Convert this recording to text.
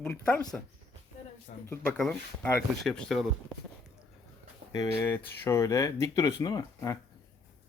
Bunu tutar mısın? Tut bakalım. Arkadaşı yapıştıralım. Evet, şöyle. Dik duruyorsun değil mi? Heh.